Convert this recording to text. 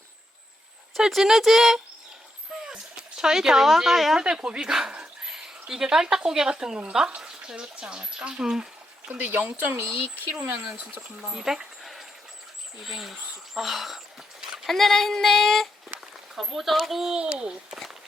잘 지내지? 저희 다 와가요. 최대 고비가 이게 깔딱고개 같은 건가? 그렇지 않을까? 응. 근데 0.2km면은 진짜 금방. 200? 260. 아, 하늘아 힘내. 가보자고.